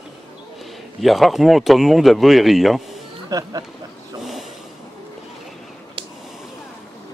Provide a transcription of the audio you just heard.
Il y a rarement autant de monde à Boëry, hein.